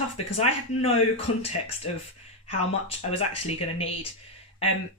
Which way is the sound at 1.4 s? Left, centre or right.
Centre.